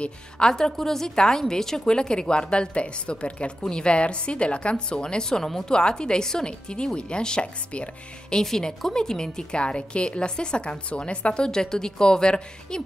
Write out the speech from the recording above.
Altra curiosità invece è quella che riguarda il testo, perché alcuni versi della canzone sono mutuati dai sonetti di William Shakespeare. E infine, come dimenticare che la stessa canzone è stata oggetto di cover, in